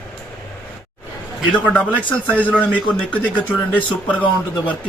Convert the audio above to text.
ఇది ఒక XXL size లోనే మీకు నెక్ దగ్గర చూడండి, సూపర్ గా ఉంటుంది వర్క్.